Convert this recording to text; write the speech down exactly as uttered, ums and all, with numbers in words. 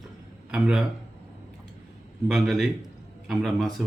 আমরা বাঙালি, আমরা মাছে।